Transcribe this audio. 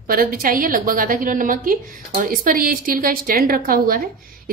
परत बिछाई है लगभग आधा किलो नमक की, और इस पर ये स्टील का स्टैंड रखा हुआ है।